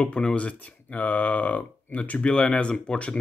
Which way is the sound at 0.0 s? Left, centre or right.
Centre.